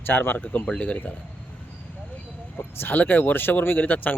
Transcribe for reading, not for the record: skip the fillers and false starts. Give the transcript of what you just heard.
4 mark कमी पडले गणिताला. मग झालं काय, वर्षभर मी गणितात चांगला.